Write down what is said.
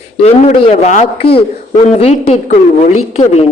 என்னுடைய வாக்கு உன் வீட்டிற்குள் ஒலிக்க வேண்டும்.